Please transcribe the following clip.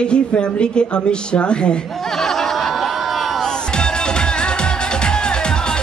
ही family के अमित शाह हैं।